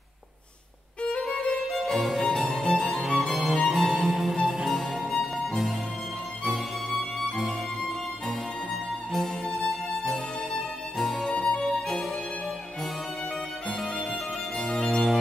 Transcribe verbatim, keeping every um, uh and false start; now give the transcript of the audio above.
(no speech)